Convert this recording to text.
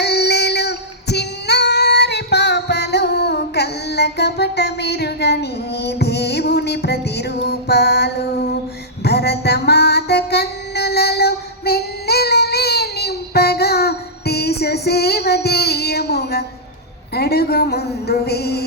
పల్లెలు చిన్నారి పాపలు కళ్ళ కపట మెరుగని దేవుని ప్రతిరూపాలు. భరతమాత కన్నులలో వెన్నెలలే నింపగా దేశ సేవ ధ్యేయముగా అడుగు ముందు.